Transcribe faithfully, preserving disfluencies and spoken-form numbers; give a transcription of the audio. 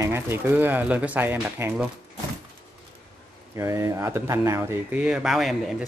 Hàng thì cứ lên website em đặt hàng luôn. Rồi ở tỉnh thành nào thì cứ báo em thì em sẽ.